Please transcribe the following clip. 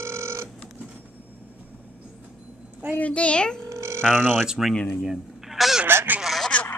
Are you there? I don't know, it's ringing again. Hello, Matt speaking. How may I help you?